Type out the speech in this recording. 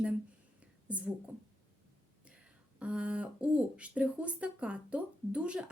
Звуком. У штриху стаккато дуже